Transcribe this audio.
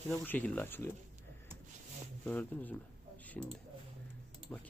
Makine bu şekilde açılıyor. Gördünüz mü? Şimdi makine.